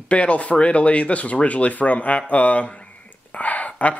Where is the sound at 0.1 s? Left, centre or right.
Left.